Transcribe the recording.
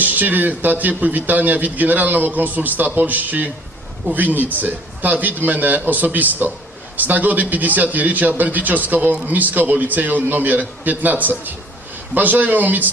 Щирі та теплі вітання від Генерального консульства Польщі у Вінниці та від мене особисто з нагоди 50-річчя Бердичівського міського ліцею номер 15. Бажаю.